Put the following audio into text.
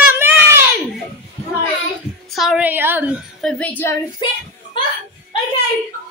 Move! Sorry, the video. Okay.